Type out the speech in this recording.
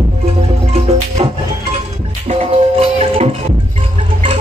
(no speech)